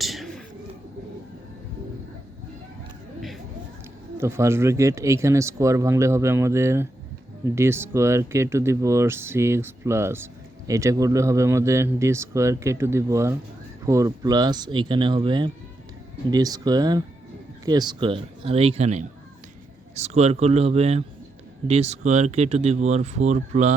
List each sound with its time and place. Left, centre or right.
0.0 s bird: centre
4.2 s speech: centre; by 23.7 s right